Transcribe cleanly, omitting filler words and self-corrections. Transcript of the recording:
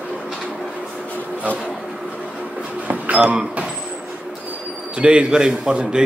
Today is very important day.